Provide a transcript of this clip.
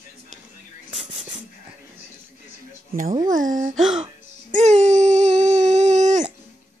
Noah.